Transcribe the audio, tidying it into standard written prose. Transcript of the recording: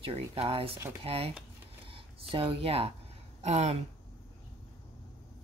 Guys, okay? So, yeah.